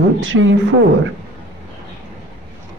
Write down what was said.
3 4.